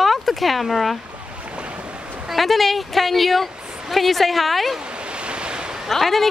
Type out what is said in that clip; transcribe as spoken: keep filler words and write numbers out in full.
Off the camera. Anthony, can you can you say hi? Anthony.